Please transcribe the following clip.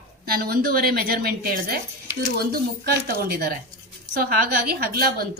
ನಾನು 1.5 ಮೆಜರ್ಮೆಂಟ್ ಹೇಳಿದೆ, ಇವರು 1.75 ತಗೊಂಡಿದ್ದಾರೆ. ಸೊ ಹಾಗಾಗಿ ಅಗಲ ಬಂತು.